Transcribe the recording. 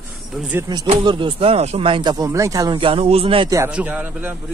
170 dollar, do'stlar, shu magnitofon bilan kolonkani o'zini aytyapti. Shu Kolonkani bilan.